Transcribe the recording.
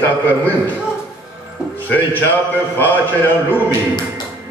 Pământ, să înceapă facerea lumii.